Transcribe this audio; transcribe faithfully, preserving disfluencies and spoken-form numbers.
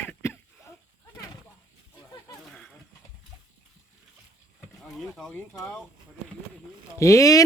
เอาหินเขาหินเขา หิน.